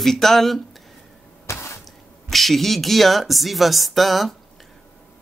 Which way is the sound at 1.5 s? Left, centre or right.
Left.